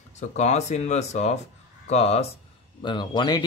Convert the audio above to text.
So cos inverse of cos 180.